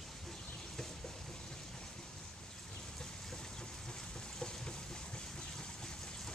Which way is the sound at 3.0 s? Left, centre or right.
Centre.